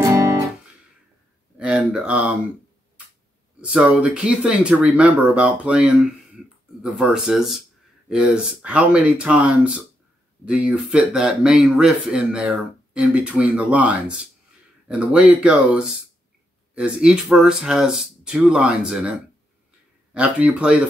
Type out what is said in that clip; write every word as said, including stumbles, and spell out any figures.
And um, so the key thing to remember about playing the verses is how many times do you fit that main riff in there in between the lines. And the way it goes is each verse has two lines in it. After you play the